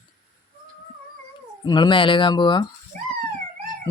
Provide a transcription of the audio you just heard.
നിങ്ങൾ മേലെ പോവാ.